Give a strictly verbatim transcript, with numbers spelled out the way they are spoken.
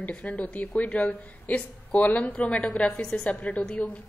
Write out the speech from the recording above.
Different होती है। कोई ड्रग इस कॉलम क्रोमेटोग्राफी से सेपरेट होती होगी।